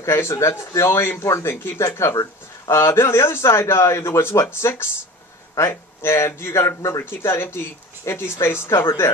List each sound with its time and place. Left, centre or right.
0.0 s speech: left
1.2 s speech: left
1.5 s speech: left
1.9 s speech: left
2.7 s speech: left